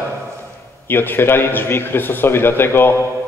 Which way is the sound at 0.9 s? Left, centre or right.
Left.